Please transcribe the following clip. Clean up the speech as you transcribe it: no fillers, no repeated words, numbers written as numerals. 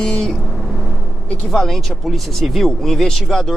Equivalente à Polícia Civil, um investigador.